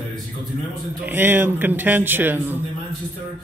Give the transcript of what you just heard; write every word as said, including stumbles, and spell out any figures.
And contention.